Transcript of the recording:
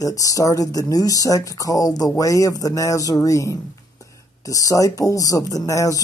That started the new sect called the Way of the Nazarene, Disciples of the